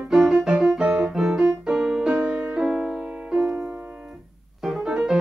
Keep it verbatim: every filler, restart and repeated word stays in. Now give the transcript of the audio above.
(no speech)